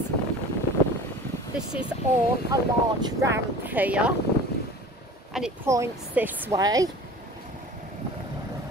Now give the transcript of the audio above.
This is all a large ramp here, and it points this way.